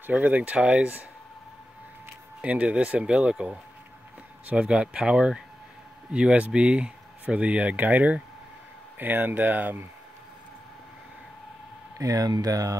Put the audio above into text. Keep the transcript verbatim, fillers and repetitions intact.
So everything ties into this umbilical. So I've got power, U S B for the uh, guider, and um, and uh,